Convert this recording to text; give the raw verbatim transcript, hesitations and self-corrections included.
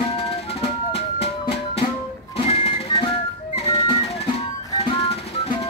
(no speech)